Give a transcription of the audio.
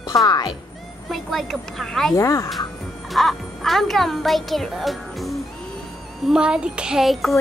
Pie. Make like a pie? Yeah. I'm going to make it a mud cake.